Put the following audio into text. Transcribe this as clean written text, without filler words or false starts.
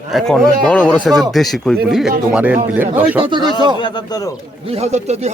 এখন বড় বড় সাইজের দেশি কইগুলি একদম আড়িয়াল বিলের দর্শক। 2000।